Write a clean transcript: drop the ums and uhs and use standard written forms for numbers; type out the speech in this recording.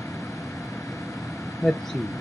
Let's see.